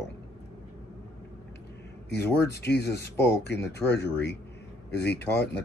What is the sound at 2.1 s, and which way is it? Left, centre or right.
Speech, left.